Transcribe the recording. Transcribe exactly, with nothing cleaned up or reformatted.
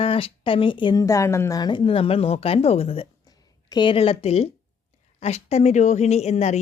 അഷ്ടമി എന്താണെന്നാണ് ഇന്ന് നമ്മൾ നോക്കാൻ പോകുന്നത്. കേരളത്തിൽ അഷ്ടമി രോഹിണി എന്നറിയ.